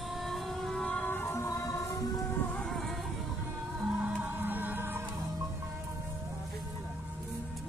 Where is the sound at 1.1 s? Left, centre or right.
Left.